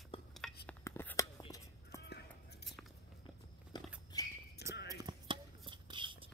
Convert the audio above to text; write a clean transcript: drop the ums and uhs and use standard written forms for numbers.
Oh, get in. Nice.